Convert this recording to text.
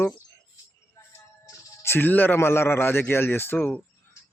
చిల్లర మల్లర రాజకీయాలు చేస్తూ.